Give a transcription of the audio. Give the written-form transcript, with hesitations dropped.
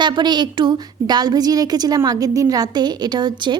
তারপরে একটু ডাল ভিজিয়ে রেখেছিলাম আগের দিন রাতে, এটা হচ্ছে।